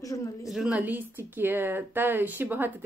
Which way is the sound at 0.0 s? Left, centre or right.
Left.